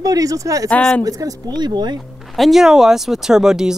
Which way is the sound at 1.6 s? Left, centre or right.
Right.